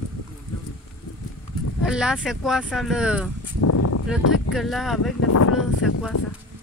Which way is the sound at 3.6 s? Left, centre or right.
Left.